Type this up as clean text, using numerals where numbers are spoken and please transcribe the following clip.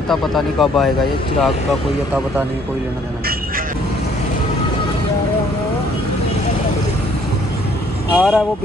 पता नहीं कब आएगा ये चिराग का कोई अता पता नहीं, कोई लेना देना नहीं। आ रहा है वो।